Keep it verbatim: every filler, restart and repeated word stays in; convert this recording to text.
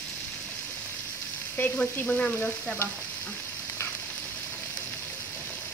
เป๊กคนซีเบื้องหน้ามึงเด้อแซ่บป่ะ